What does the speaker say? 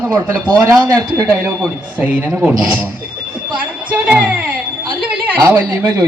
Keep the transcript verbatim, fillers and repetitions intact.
കുഴപ്പമില്ല, പോരാ നേരത്തെ ഡയലോഗ് കൂടി. സൈനനെ കൊടുക്കണം. പടച്ചോനെ, അതില് വലിയ കാര്യം. ആ വല്യമ്മ.